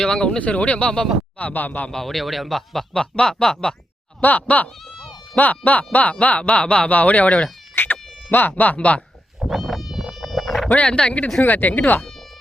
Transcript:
வாங்க ஒன்று சரி ஓடியா பா பா பா பா பா பா பா ஓடியா ஓடியா பா பா பா பா பா பா பா பா பா பா பா பா பா பா பா ஓடியா ஓடியா ஓடியா பா பா பா ஓடியா. அந்த அங்கிட்டு திரும்ப எங்கிட்டு வா.